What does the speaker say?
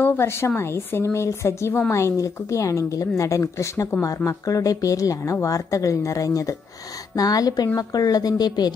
വർഷമായി സിനിമയിൽ സജീവമായി നിൽക്കുകയാണെങ്കിലും നടൻ കൃഷ്ണകുമാർ മക്കളുടെ പേരിലാണ് വാർത്തകളിൽ നിറഞ്ഞത്. 4 പെൺമക്കളുള്ളതിന്റെ പേരിൽ.